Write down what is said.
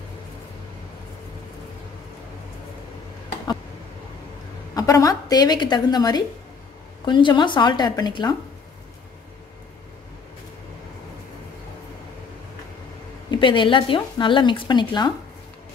அப்புறமா தேவைக்கு தகுந்த மாதிரி கொஞ்சமாக சால்ட் ஆட் பண்ணிக்கலாம். இப்போ இதை எல்லாத்தையும் நல்லா மிக்ஸ் பண்ணிக்கலாம்.